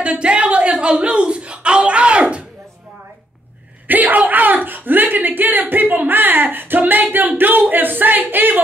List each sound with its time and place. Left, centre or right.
0.0 s speech: right
3.8 s a sound: right
4.6 s speech: right